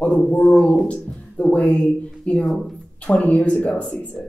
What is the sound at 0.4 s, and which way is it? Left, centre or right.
Speech, centre.